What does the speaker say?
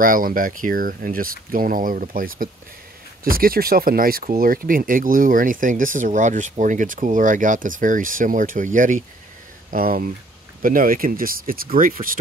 Rattling back here and just going all over the place. But just get yourself a nice cooler. It could be an Igloo or anything. This is a Rogers Sporting Goods cooler I got that's very similar to a Yeti. But no, it's great for